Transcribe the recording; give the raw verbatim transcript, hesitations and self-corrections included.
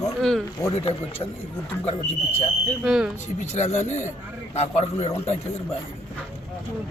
OT type వచ్చాను. ఈ గుర్తింపు కార్డు కూడా చూపించా. చూపించినా కానీ నా కొడుకు మీరు ఉంటానికి బాగా.